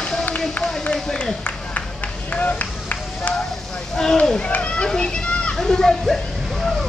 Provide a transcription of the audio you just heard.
Finally is by Gravedigger. Oh, and the red.